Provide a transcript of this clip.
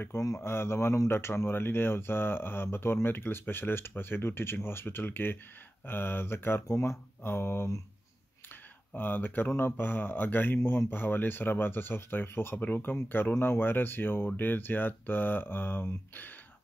علیکم، زما نوم ډاکټر انور علي دی او زه بطور میډیکل سپیشلیسټ په سیدو ټیچینګ هاسپټل کې زه کار کوم. او د کرونا په آګاهي مهم په حواله سره به زه تاسو ته یو څو خبرې وکړم. کرونا وایرس یو ډیر زیات.